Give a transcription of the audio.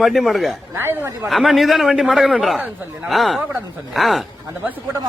வண்டி மடக்க. நான் எதுக்கு வண்டி? ஆமா, நீ தானே வண்டி மடக்கணுன்றா. போகக்கூடாதுன்னு சொல்லி. அந்த பஸ் கூட்டமா.